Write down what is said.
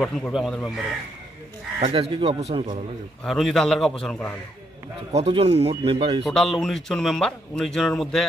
গঠন করবে আমাদের মেম্বাররা। তাকে আজকে কি অপসারণ করা হলো? রঞ্জিত হালদারকে অপসারণ করা হলো। আচ্ছা, কতজন মোট মেম্বার? টোটাল 19 জন মেম্বার। 19 জনের মধ্যে।